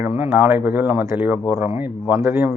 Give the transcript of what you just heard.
நாளை பதிவில் நம்ம தெளிவாக போடுறோங்க. இப்போ வந்ததையும்.